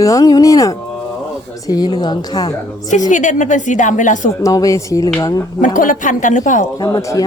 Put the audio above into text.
ลืองอยู่นี่น่ะ สีเหลืองค่ะ ที่สวีเดนมันเป็นสีดำเวลาสุก นอร์เวย์สีเหลือง มันคนละพันธุ์กันหรือเปล่า แล้วมาเทีย